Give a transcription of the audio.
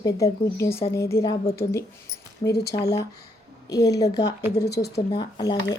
పెద్ద good news అనేది రాబోతుంది. మీరు చాలా ఏళ్ళుగా ఎదురు చూస్తున్న అలాగే.